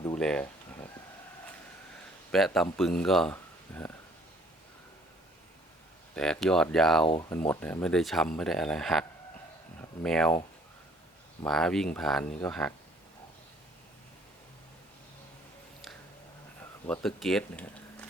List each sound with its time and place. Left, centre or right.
0.0 s a sound: centre
2.3 s speech: centre
6.1 s speech: centre
7.1 s speech: centre
11.4 s speech: centre
16.8 s speech: centre